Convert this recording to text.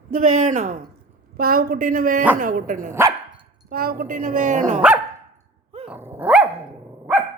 ഇത് വേണോ പാവക്കുട്ടീനെ? വേണോ കുട്ടന്? പാവക്കുട്ടീനെ വേണോ?